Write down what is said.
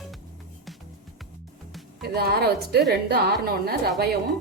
இதை ஆற வச்சுட்டு ரெண்டும் ஆறின உடனே ரவையவும்